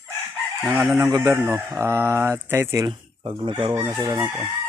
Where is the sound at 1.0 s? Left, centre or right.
Right.